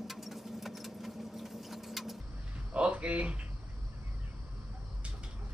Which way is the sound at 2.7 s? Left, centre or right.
Right.